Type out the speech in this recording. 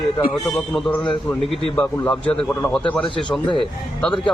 এটা হয়তো বা কোনো ধরনের কোনো নেগেটিভ বা কোনো লাভ জিহাদের ঘটনা হতে পারে, সেই সন্দেহে তাদেরকে।